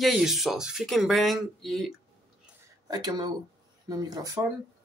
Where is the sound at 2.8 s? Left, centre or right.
Centre.